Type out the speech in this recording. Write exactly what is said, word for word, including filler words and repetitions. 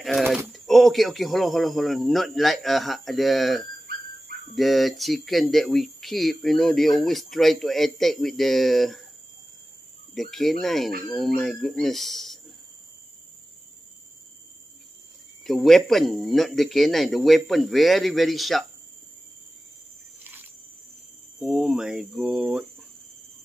Uh, oh, okay, okay. Hold on, hold on, hold on. Not like uh, the the chicken that we keep. You know, they always try to attack with the the canine. Oh my goodness. The weapon, not the canine. The weapon, very, very sharp. Oh my God.